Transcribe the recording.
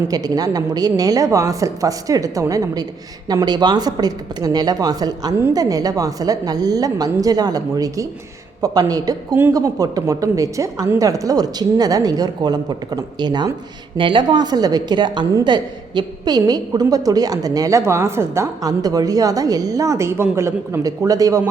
கேட்டிங்கன்னா, நம்முடைய நிலவாசல் ஃபஸ்ட்டு எடுத்தோடனே நம்முடைய வாசப்படி இருக்குது பார்த்தீங்கன்னா நிலவாசல், அந்த நிலவாசலை நல்ல மஞ்சளால் மூழ்கி பண்ணிவிட்டு குங்குமம் பொட்டு மட்டும் வச்சு அந்த இடத்துல ஒரு சின்னதாக நீங்கள் ஒரு கோலம் போட்டுக்கணும். ஏன்னா நிலவாசலில் வைக்கிற அந்த எப்பயுமே குடும்பத்துடைய அந்த நிலவாசல் தான், அந்த வழியாக தான் எல்லா தெய்வங்களும் நம்முடைய குலதெய்வமாக.